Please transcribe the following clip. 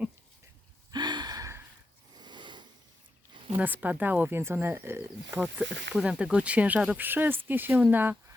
U nas padało, więc one pod wpływem tego ciężaru wszystkie się na